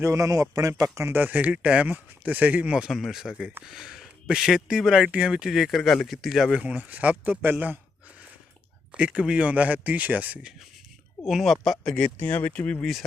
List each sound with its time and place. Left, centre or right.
0.0 s speech: right
0.8 s speech: right
1.1 s speech: right; by 1.9 s centre
1.9 s speech: right
2.9 s speech: centre
6.7 s a man's voice: right
8.9 s speech: centre
11.3 s speech: centre
11.9 s speech: centre
12.8 s speech: centre